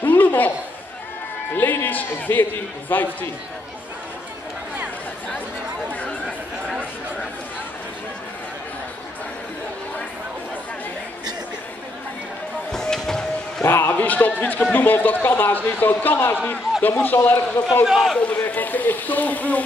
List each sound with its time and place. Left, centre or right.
0.0 s a sound: left
1.5 s a sound: left
2.9 s a man's voice: left
5.9 s chatter: centre
12.7 s music: centre
13.7 s a man's voice: left
17.8 s a man's voice: centre
18.4 s a man's voice: left